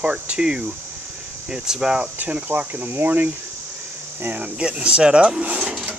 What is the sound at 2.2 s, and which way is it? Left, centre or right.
Cricket, right.